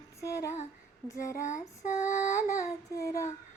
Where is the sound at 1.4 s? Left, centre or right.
Left.